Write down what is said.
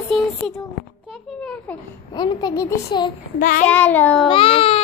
עשינו סידור כיפי ויפה. תגידי ביי. שלום. ביי.